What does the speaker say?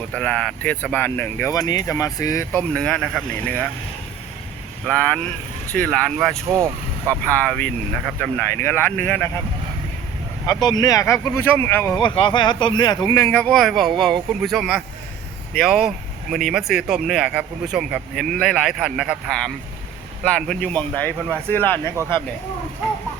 ตลาดเทศบาลหนึ่งเดี๋ยววันนี้จะมาซื้อต้มเนื้อนะครับนี่เนื้อ ร้านชื่อร้านว่าโชคประภาวินนะครับจำหน่ายเนื้อร้านเนื้อนะครับ เอาต้มเนื้อครับคุณผู้ชมเอาขอไฟเอาต้มเนื้อถุงหนึ่งครับโอ้ยบอกคุณผู้ชมมา เดี๋ยวมื้อนี้มาซื้อต้มเนื้อครับคุณผู้ชมครับเห็นหลายๆท่านนะครับ ถาม ร้านเพิ่นอยู่หม่องใดเพิ่นว่าซื้อร้านหยังก็ครับเนี่ย